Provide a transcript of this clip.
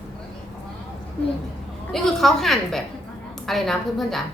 นี่คือเขาหั่นแบบอะไรนะเพื่อนๆจ๋า